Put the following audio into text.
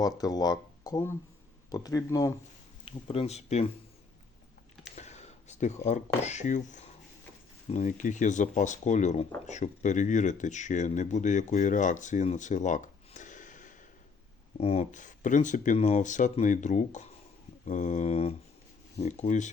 Лаком потрібно, в принципі, з тих аркушів, на яких є запас кольору, щоб перевірити, чи не буде якої реакції на цей лак. От, в принципі, на офсетний друк якоїсь.